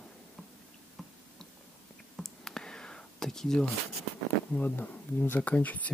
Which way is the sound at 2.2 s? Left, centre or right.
Centre.